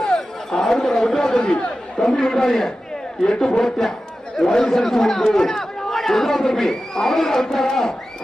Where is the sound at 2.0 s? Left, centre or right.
Left.